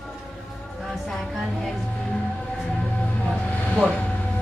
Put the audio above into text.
Cycle has been bought.